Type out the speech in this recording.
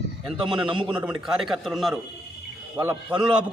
ఎంతోమంది నమ్ముకున్నటువంటి కార్యకర్తలు ఉన్నారు. వాళ్ళ పనులు.